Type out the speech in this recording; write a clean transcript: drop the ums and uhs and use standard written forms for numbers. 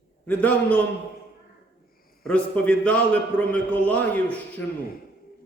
Недавно розповідали про Миколаївщину.